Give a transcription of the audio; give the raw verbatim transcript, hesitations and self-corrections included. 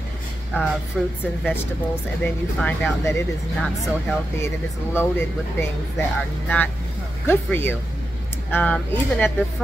uh, fruits and vegetables, and then you find out that it is not so healthy and it is loaded with things that are not good for you. Um, even at the